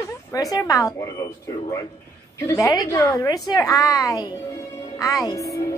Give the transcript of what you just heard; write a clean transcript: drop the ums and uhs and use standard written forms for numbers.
Where's your mouth? One of those two, right? Very good. Where's your eye? Eyes.